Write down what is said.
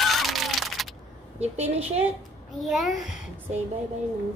You finish it? Yeah. Say bye-bye now.